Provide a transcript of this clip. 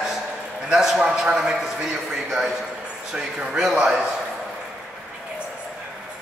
And that's why I'm trying to make this video for you guys, so you can realize.